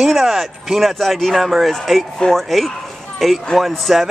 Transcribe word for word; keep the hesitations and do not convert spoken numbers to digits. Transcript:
Peanut. Peanut's I D number is eight four eight, eight one seven.